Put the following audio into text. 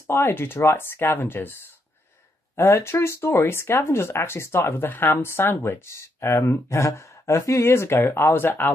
Inspired you to write Scavengers? True story, Scavengers actually started with a ham sandwich. A few years ago, I was at our